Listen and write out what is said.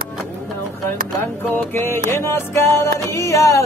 Una hoja en blanco que llenas cada día.